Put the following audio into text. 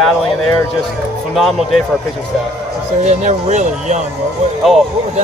Battling in there, just phenomenal day for our pitching staff. So yeah, they're really young. What would